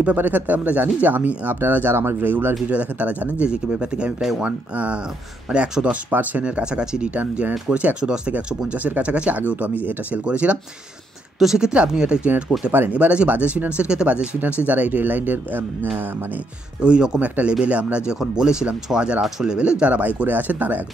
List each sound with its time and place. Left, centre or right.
0.0 s speech: right
2.7 s speech: right
7.2 s speech: right
11.3 s speech: centre; by 15.9 s right
16.8 s speech: centre